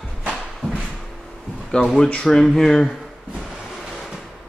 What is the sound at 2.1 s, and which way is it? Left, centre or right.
Speech, centre.